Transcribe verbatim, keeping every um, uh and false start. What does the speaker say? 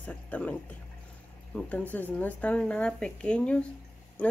Exactamente. Entonces no están nada pequeños. No.